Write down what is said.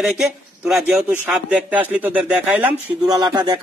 রেখে তোরা যেহেতু সাপ দেখতে আসলি তোদের দেখাইলাম, সিঁদুরালাটা দেখা।